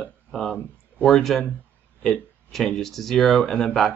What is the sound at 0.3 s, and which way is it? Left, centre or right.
Speech, centre.